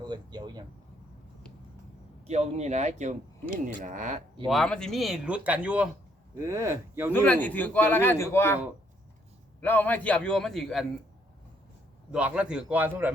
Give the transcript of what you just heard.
เอิ้นเกี่ยวอีหยัง เกี่ยวนี่นะเกี่ยวมิ้นนี่นะ บ่มันสิมีหลุดกันอยู่ เออเกี่ยว รูปนั้นสิถือกว่าราคาถือกว่า แล้วเอามาเทียบอยู่มันสิอัน ดอกละถือกว่าสมมุติ